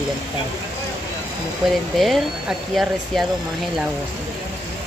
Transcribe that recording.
Libertad. Como pueden ver, aquí ha arreciado más el agua.